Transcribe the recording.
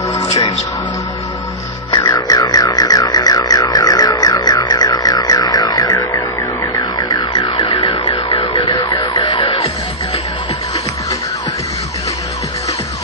James Bond.